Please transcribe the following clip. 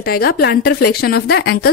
आएगा plantar flexion of the ankle.